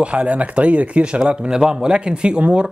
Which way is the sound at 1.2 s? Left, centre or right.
Centre.